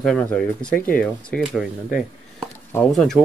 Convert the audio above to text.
설명서 이렇게 세 개예요. 세 개 들어있는데 우선 좋은.